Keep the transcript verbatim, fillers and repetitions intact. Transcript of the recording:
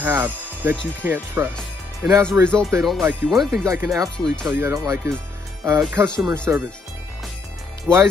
Have that you can't trust. And as a result, they don't like you. One of the things I can absolutely tell you I don't like is uh, customer service. Why is